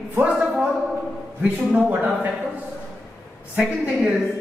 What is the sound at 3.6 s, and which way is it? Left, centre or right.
Speech, centre.